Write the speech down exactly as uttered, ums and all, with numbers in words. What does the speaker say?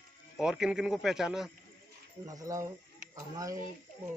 और किन किन को पहचाना? मतलब हमारे वो।